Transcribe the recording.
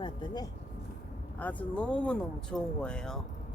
했더니 아주 너무너무 좋은 거예요.